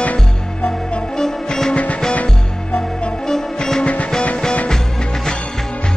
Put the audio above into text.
(no speech)